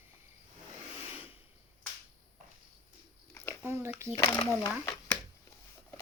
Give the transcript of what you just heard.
10 dakika mola.